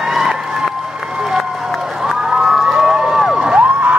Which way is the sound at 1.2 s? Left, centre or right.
Centre.